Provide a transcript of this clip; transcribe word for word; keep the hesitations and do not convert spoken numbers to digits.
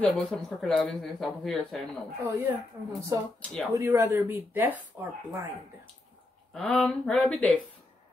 About some crocodile business up here time now. Oh yeah. Mm-hmm. So yeah. Would you rather be deaf or blind? Um, rather be deaf.